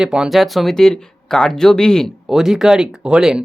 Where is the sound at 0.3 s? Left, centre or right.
Centre.